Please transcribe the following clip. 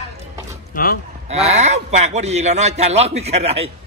เนาะ อ้าว ปากบ่ดีอีกแล้วเนาะ อาจารย์ร้องนี่กระได